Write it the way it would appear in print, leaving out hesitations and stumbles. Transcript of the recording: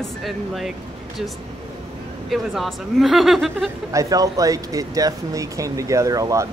And like, just, it was awesome. I felt like it definitely came together a lot.